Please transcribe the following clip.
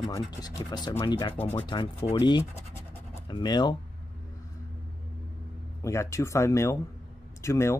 Come on, just give us our money back one more time. 40, a mil. We got 2 5 mil, 2 mil.